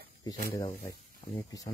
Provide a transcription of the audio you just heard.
পিছন দিয়ে যাবো ভাই, আমি পিছন।